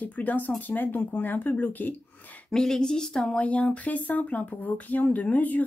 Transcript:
Plus d'1 centimètre, donc on est un peu bloqué. Mais il existe un moyen très simple pour vos clientes de mesurer.